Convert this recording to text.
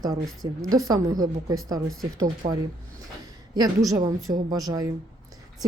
Старості, до самої глибокої старості, хто в парі. Я дуже вам цього бажаю.